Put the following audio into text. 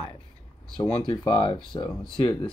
So 1 through 5. So let's see what this.